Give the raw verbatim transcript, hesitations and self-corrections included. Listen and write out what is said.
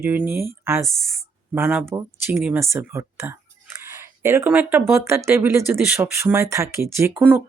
নিয়ে আজ বানাবো চিংড়ি মাছের ভর্তা। এরকম একটা ভর্তা টেবিলে যদি সব সময় থাকে, যে কোনো।